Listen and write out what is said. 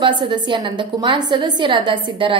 ಸದಸ್ಯ ನಂದಕುಮಾರ್, ಸದಸ್ಯರಾದ ಸಿದ್ದರಾಜ.